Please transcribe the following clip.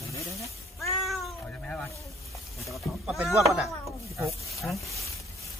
เอาจะไหมครับ มันเป็นลวกป่ะน่ะพี่ปุ๊ก